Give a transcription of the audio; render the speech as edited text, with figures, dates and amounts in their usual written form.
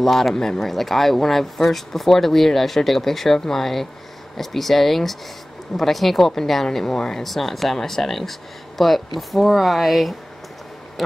Lot of memory. Like, before I deleted it, I should take a picture of my SBSettings, but I can't go up and down anymore, and it's not inside my settings. But before I